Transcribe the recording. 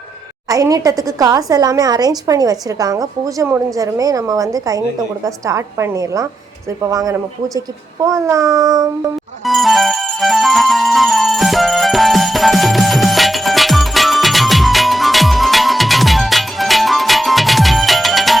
கை நீட்டத்துக்கு காசு எல்லாமே அரேஞ்ச் பண்ணி வச்சுருக்காங்க. பூஜை முடிஞ்சருமே நம்ம வந்து கை நீட்டம் கொடுக்க ஸ்டார்ட் பண்ணிடலாம். ஸோ இப்போ வாங்க நம்ம பூஜைக்கு போகலாம்.